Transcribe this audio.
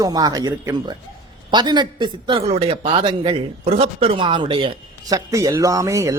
இருக்கின்ற 18 சித்தர்களுடைய பாதங்கள், முருகப்பெருமானுடைய சக்தி எல்லாமே.